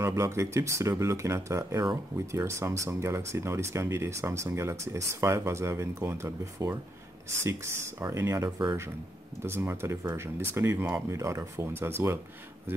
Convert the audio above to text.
Blog Tech Tips. Today we'll be looking at an error with your Samsung Galaxy. Now this can be the Samsung Galaxy S5 as I've encountered before, 6 or any other version. It doesn't matter the version. This can even happen with other phones as well. As you